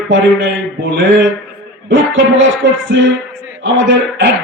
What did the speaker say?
পারি নাই বলে দুঃখ প্রকাশ করছি। আমাদের।